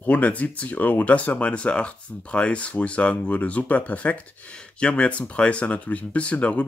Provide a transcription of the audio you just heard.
170 Euro, das wäre meines Erachtens ein Preis, wo ich sagen würde, super, perfekt. Hier haben wir jetzt einen Preis, der natürlich ein bisschen darüber